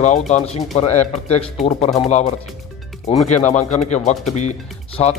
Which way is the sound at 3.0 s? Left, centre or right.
Centre.